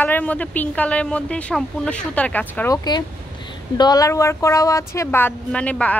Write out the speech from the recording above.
কালারের মধ্যে, পিঙ্ক কালারের মধ্যে সম্পূর্ণ সুতার কাজ করা। ওকে, ডলার ওয়ার্ক করাও আছে, মানে।